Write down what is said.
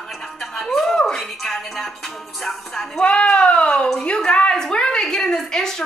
Woo. Whoa, you guys, where are they getting this instrument?